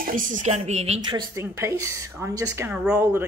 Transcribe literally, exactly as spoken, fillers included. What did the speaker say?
This is going to be an interesting piece. I'm just going to roll it.